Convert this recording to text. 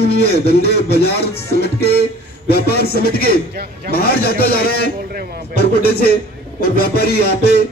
नहीं है। धंधे बाजार समेट के, व्यापार समेट के बाहर जाता जा रहा है परकोटे से, और व्यापारी यहाँ पे।